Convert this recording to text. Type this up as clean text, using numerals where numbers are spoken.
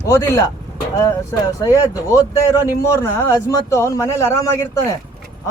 ಓದಿಲ್ಲ. ಸೈಯದ್ ಓದ್ತಾ ಇರೋ ನಿಮ್ಮವ್ರನ್ನ ಅಜ್ಮತ್ತು ಅವ್ನ ಮನೇಲಿ ಆರಾಮಾಗಿರ್ತಾನೆ.